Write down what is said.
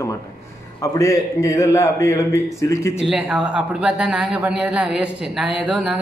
மாட்டேன். அப்படியே இங்க இதெல்லாம் அப்படியே எழும்பி சிலுக்கிச்சு. இல்லை, அப்படி பார்த்தா நாங்கள் பண்ணியதெல்லாம் வேஸ்ட்டு. நான் ஏதோ நாங்கள்.